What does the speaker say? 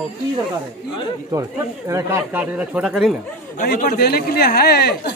की दरकार है? तो काट काट छोटा करी ना, कहीं पर देने के लिए है।